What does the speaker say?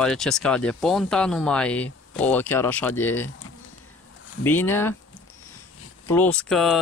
Deoarece scade ponta, nu mai ouă chiar așa de bine. Plus că